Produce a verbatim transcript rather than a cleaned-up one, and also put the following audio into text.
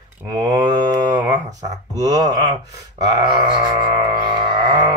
Wah, sagu. Ah.